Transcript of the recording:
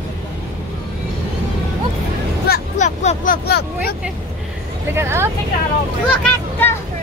Look, look, look, look, look. Look. Look at up. Look at the.